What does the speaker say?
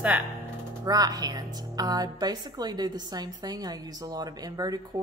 That right hand, I basically do the same thing. I use a lot of inverted